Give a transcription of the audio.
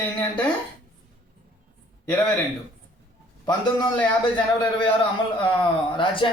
ఎన్ని అంటే 22. 1950 జనవరి 26 అమలు రాజ్యాంగ.